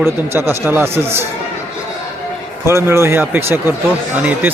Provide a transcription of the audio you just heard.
पुढे तुमच्या कष्टाला असंच फळ मिळो ही अपेक्षा करतो आणि इथे.